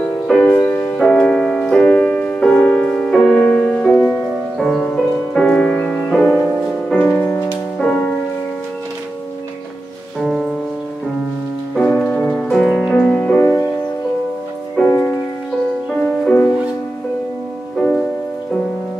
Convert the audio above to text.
(no speech)